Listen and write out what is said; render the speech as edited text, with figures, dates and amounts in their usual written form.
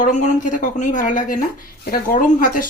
গরম গরম খেতে কখনোই ভালো লাগে না, এটা গরম ভাতের।